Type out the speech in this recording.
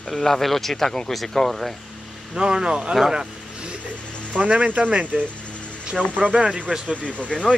La velocità con cui si corre? No, no, allora fondamentalmente c'è un problema di questo tipo, che noi